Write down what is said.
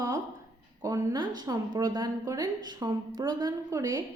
কন্যা সম্প্রদান করেন। সম্প্রদান করে।